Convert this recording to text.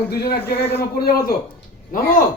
দুজন এক জায়গায় কেন পড়ে যাবো তো? নামো।